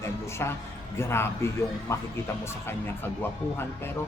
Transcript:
Mo siya, grabe yung makikita mo sa kanyang kagwapuhan. Pero